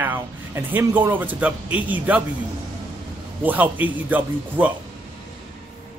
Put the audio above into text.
And him going over to AEW will help AEW grow.